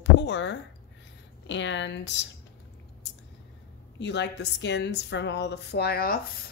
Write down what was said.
Pour and you like the skins from all the Flyoff.